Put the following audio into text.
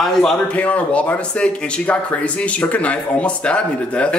I splattered paint on her wall by mistake and she got crazy. She took a knife, almost stabbed me to death.